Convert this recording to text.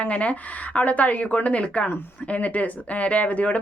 അങ്ങനെ അവളെ തഴുകിക്കൊണ്ട് നിൽക്കുകയാണ്. എന്നിട്ട് രേവതിയോട്